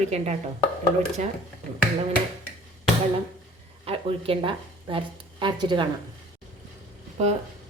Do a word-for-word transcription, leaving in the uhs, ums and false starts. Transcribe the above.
ഒഴിക്കണ്ട കേട്ടോ. വെള്ളം ഒഴിച്ചാൽ വെള്ളം ഇങ്ങനെ വെള്ളം ഒഴിക്കണ്ട, അരച്ചിട്ട് കാണാം. ഇപ്പോൾ.